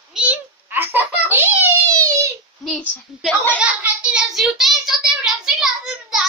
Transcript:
Ni. Ni. Aguanta Argentina, si ustedes son de Brasil.